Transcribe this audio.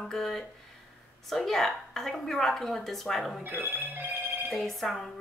Good. So yeah, I think I'm gonna be rocking with this White Only group. They sound